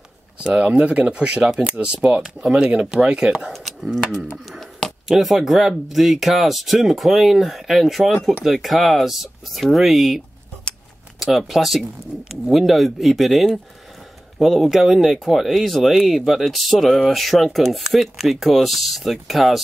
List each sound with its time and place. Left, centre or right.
0.4 s speech: centre
3.5 s speech: centre
4.5 s a sound: centre
5.1 s speech: centre